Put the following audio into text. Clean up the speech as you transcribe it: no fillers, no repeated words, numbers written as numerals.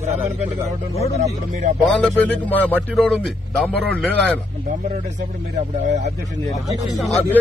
బాలపల్లికి మట్టి రోడ్ ఉంది, డాంబర్ రోడ్ లేదు. ఆయన డాంబర్ రోడ్ వేసేటప్పుడు మీరు అప్పుడు అబ్జెక్షన్ చేయలేదు.